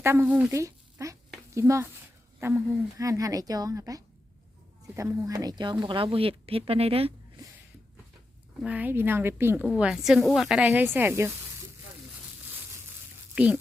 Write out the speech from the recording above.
ตำบักหุ่งติไปกินบ่ ตำบักหุ่งหั่นไอ้จองนะไป สิตำบักหุ่งหั่นไอ้จองบอกเราบ่เฮ็ดเผ็ดปานใดเด้อ ไว้พี่น้องได้ปิ้งอั่วซึ่งอั่วก็ได้เฮ้ยแซ่บอยู่ ปิ้ง